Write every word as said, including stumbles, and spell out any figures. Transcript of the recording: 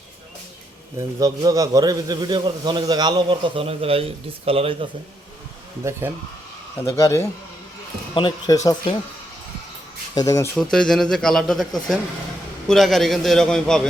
দেখেন জগজগা ঘরের ভিতরে ভিডিও করতেছে, অনেক জায়গায় আলো পড়তেছে, অনেক জায়গায় ডিসকালার আইতেছে। দেখেন কিন্তু গাড়ি অনেক ফ্রেশ আছে। এই দেখেন, শুতে জেনে যে কালারটা দেখতেছেন, পুরা গাড়ি কিন্তু এরকমই পাবেন।